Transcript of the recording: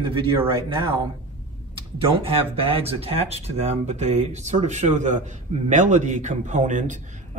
In the video right now don't have bags attached to them, but they sort of show the melody component.